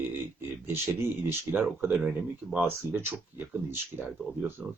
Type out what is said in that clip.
Beşeri ilişkiler o kadar önemli ki bazısıyla çok yakın ilişkilerde oluyorsunuz.